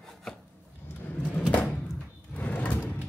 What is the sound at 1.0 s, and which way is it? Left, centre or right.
Drawer open or close, left.